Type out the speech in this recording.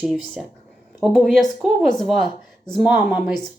Обов'язково з мамами, з